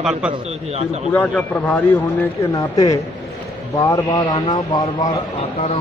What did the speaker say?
त्रिपुरा का प्रभारी होने के नाते बार बार आना, बार बार आता।